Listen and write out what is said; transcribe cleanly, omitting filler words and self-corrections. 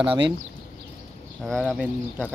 Namin. Saka namin.